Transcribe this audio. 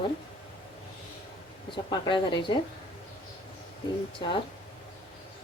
अशा पाकळ्या करायच्या, 3, 4.